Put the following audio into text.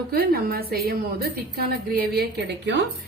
நம்ம செய்யும் போது திக்கான கிரேவியே கிடைக்கும்.